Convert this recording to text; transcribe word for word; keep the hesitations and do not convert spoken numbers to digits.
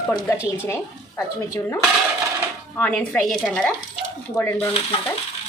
పొడుగ్గా చీల్చినాయి పచ్చిమిర్చి ఉన్న ఆనియన్స్ ఫ్రై చేసాం కదా, గోల్డెన్ బ్రౌన్ వచ్చినాక.